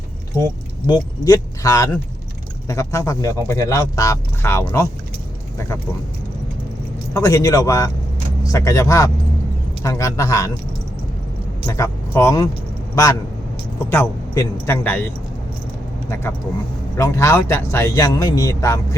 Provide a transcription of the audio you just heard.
ถูกบุกยึดฐานนะครับทางภาคเหนือของประเทศลาวตามข่าวเนาะนะครับผม เขาก็เห็นอยู่แล้วว่าศักยภาพทางการทหารนะครับของบ้านพวกเจ้าเป็นจังใดนะครับผมรองเท้าจะใส่ยังไม่มีตามคลิป